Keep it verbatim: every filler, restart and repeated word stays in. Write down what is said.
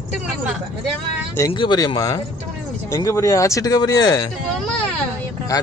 எங்க பெரியம்மா? எங்க பெரிய ஆச்சிட்டுக்க பெரிய?